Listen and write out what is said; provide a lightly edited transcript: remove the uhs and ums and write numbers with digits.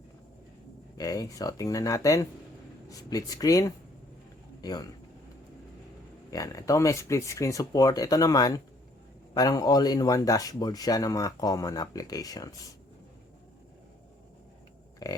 Okay, so tingnan natin. Split screen. Ayun. Yan. Ito may split screen support. Ito naman, parang all-in-one dashboard siya ng mga common applications. Okay.